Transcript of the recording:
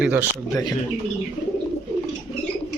দর্শক দেখেন।